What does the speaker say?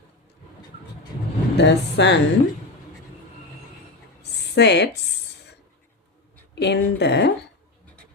The sun sets in the